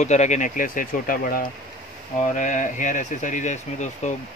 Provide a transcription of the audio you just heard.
दो तरह के नेकलेस है, छोटा बड़ा, और हेयर एसेसरीज है इसमें दोस्तों।